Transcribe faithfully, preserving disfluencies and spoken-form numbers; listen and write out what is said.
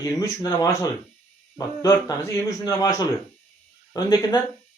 yirmi üç bin lira maaş alıyor. Bak dört tanesi yirmi üç bin lira maaş alıyor. Öndekiler.